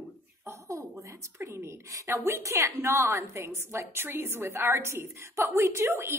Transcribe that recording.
Oh, well, that's pretty neat. Now, we can't gnaw on things like trees with our teeth, but we do eat.